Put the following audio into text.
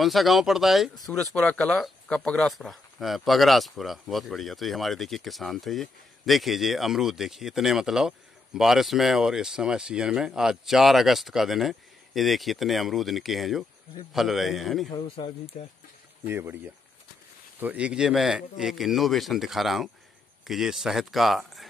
कौन सा गांव पड़ता है? सूरजपुरा कला का पगरासपुरा। पगरासपुरा, बहुत बढ़िया। तो ये हमारे देखिए किसान थे। ये देखिए ये अमरूद देखिए, इतने मतलब बारिश में और इस समय सीजन में, आज 4 अगस्त का दिन है, ये देखिए इतने अमरूद इनके हैं जो फल रहे हैं, नहीं ये बढ़िया। तो एक ये मैं एक इनोवेशन दिखा रहा हूँ कि ये शहद का।